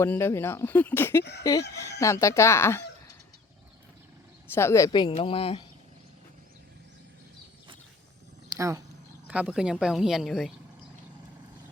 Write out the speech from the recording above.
นเด้อพี่น้อง น้ำตะกร้า สะเอื่อยเป่งลงมา เอ้า ข้าบ่คือยังไปโรงเรียนอยู่เฮ้ย